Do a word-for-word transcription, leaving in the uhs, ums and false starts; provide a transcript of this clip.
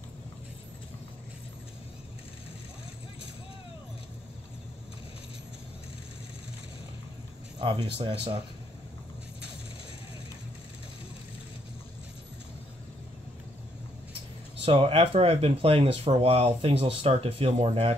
Obviously, I suck. So after I've been playing this for a while, things will start to feel more natural.